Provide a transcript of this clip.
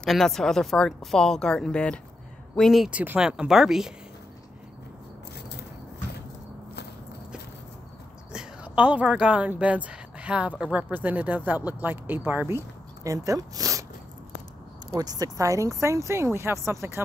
And that's our other fall garden bed. We need to plant a Barbie. All of our garden beds have a representative that look like a Barbie in them, which is exciting. Same thing, we have something coming.